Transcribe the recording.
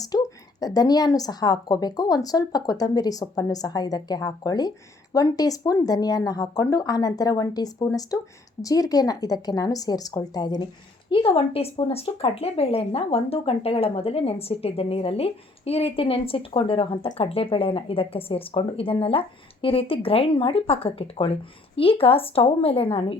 ಧನಿಯಾನು ಸಹ ಹಾಕ್ಕೋಬೇಕು. ಒಂದು ಸ್ವಲ್ಪ ಕೊತ್ತಂಬರಿ ಸೊಪ್ಪನ್ನು ಸಹ ಇದಕ್ಕೆ ಹಾಕ್ಕೊಳ್ಳಿ. 1 ಟೀ ಸ್ಪೂನ್ ಧನಿಯಾನ ಹಾಕ್ಕೊಂಡು ಆನಂತರ 1 ಟೀ ಸ್ಪೂನಷ್ಟು ಜೀರಿಗೆನ ಇದಕ್ಕೆ ನಾನು ಸೇರಿಸ್ಕೊಳ್ತಾ ಇದ್ದೀನಿ. ಈಗ 1 ಟೀ ಸ್ಪೂನಷ್ಟು ಕಡಲೆಬೇಳೆಯನ್ನು 1 ಗಂಟೆಗಳ ಮೊದಲೇ ನೆನೆಸಿಟ್ಟಿದ್ದೆ ನೀರಲ್ಲಿ. ಈ ರೀತಿ ನೆನೆಸಿಟ್ಕೊಂಡಿರೋ ಅಂಥ ಕಡಲೆಬೇಳೆನ ಇದಕ್ಕೆ ಸೇರಿಸ್ಕೊಂಡು ಇದನ್ನೆಲ್ಲ ಈ ರೀತಿ ಗ್ರೈಂಡ್ ಮಾಡಿ ಪಕ್ಕಕ್ಕಿಟ್ಕೊಳ್ಳಿ. ಈಗ ಸ್ಟವ್ ಮೇಲೆ ನಾನು